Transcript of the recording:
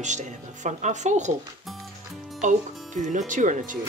Te hebben van A.Vogel. Ook puur natuur natuurlijk.